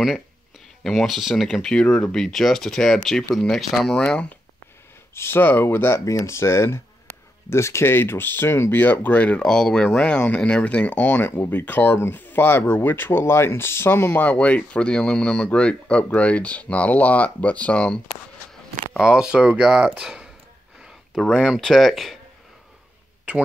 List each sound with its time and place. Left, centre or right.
0.8 s speech: centre
5.1 s speech: left
9.4 s speech: centre
18.9 s speech: centre
21.2 s speech: centre